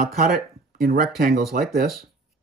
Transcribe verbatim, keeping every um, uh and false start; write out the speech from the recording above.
I'll cut it in rectangles like this.